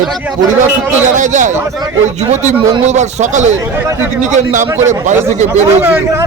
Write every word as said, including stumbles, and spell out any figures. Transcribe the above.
পরিবার সূত্রে জানা যায়, ওই যুবতী মঙ্গলবার সকালে পিকনিকের নাম করে বাড়ি থেকে বের হয়েছিল।